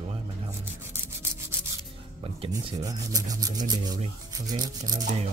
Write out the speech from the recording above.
Hai bên hông, bạn chỉnh sửa hai bên hông cho nó đều đi, ok, cho nó đều.